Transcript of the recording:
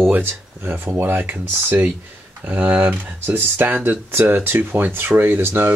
From what I can see. So this is standard 2.3. There's no